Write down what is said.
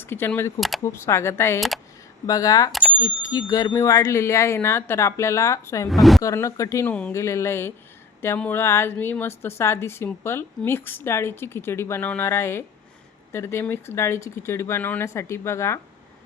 किचनमध्ये खूप खूप स्वागत आहे. बघा, इतकी गरमी वाढलेली आहे ना, तर आपल्याला स्वयंपाक करणं कठीण होऊन गेलेलं आहे. त्यामुळं आज मी मस्त साधी सिंपल मिक्स डाळीची खिचडी बनवणार आहे. तर ते मिक्स डाळीची खिचडी बनवण्यासाठी बघा.